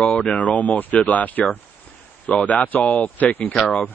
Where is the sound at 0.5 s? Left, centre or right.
Left.